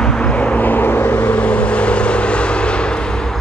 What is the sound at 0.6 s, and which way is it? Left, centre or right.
Vehicle, left.